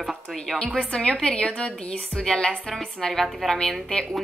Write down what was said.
Fatto io. In questo mio periodo di studi all'estero mi sono arrivati veramente un